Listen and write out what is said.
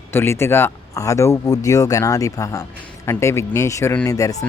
తొలితగా ఆదౌ పూజ్యో గణాధిప అంటే విఘ్నేశ్వరుని దర్శనం.